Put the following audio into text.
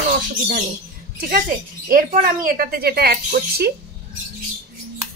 অসুবিধা নেই, ঠিক আছে। এরপর আমি এটাতে যেটা অ্যাড করছি,